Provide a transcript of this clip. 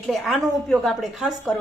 એટલે આનો ઉપયોગ આપણે ખાસ કરવો.